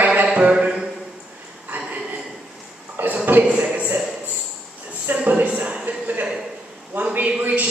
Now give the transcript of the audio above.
That burden, and there's a place, like I said, it's a simple design. Look at it. One bee reached.